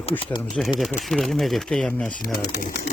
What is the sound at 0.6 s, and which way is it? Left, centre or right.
Speech, centre.